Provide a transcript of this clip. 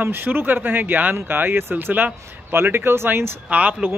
हम शुरू करते हैं ज्ञान का ये सिलसिला। पॉलिटिकल साइंस आप लोगों